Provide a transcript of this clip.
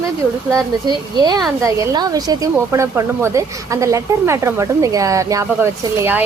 பியூட்டிஃபுல்லாக இருந்துச்சு. ஏன் அந்த எல்லா விஷயத்தையும் ஓப்பன் அப் பண்ணும்போது அந்த லெட்டர் மேட்டரை மட்டும் நீங்கள் ஞாபகம் வச்சு இல்லையா?